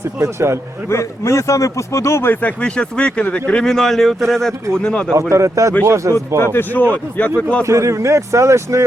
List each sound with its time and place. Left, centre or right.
0.2 s speech: right
0.9 s a man's voice: left
2.3 s speech: centre
5.1 s speech: right
6.4 s speech: left
7.6 s speech: right